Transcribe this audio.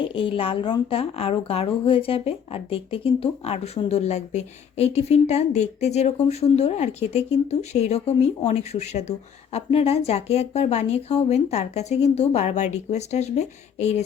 এই লাল রঙটা আরও গাঢ় হয়ে যাবে আর দেখতে কিন্তু আরও সুন্দর লাগবে। এই টিফিনটা দেখতে যেরকম সুন্দর আর খেতে কিন্তু সেই রকমই অনেক সুস্বাদু। আপনারা যাকে একবার বানিয়ে খাওয়াবেন তার কাছে কিন্তু বারবার রিকোয়েস্ট আসবে এই।